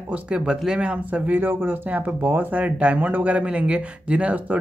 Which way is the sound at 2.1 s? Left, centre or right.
Right.